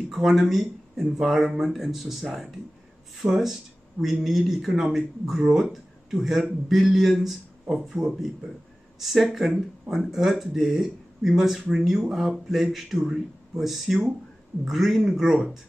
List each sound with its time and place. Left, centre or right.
0.1 s speech: centre
3.2 s speech: right
4.0 s speech: centre